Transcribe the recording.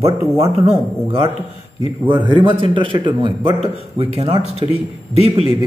But we want to know, we are very much interested to know it, but we cannot study deeply.